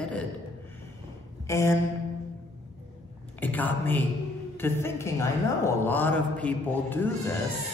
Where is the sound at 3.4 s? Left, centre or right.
Centre.